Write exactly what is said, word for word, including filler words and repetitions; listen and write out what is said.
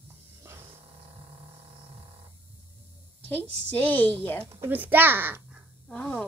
Casey. It was that. Oh.